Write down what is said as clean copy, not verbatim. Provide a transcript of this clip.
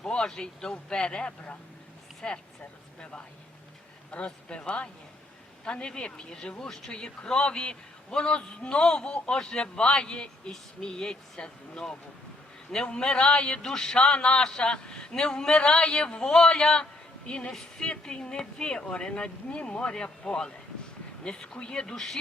Божий довбе ребра, серце розбиває. Розбиває, та не вип'є живущої крові, воно знову оживає і сміється знову. Не вмирає душа наша, не вмирає воля, і не ситий не виоре на дні моря поле. Не скує душі.